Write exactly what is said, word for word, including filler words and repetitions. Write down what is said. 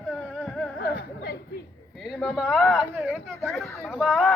சரி மாமா. அந்த இடத்தை தகனம் செய்வோம். மாமா.